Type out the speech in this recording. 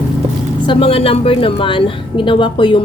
Sa mga number naman, ginawa ko yung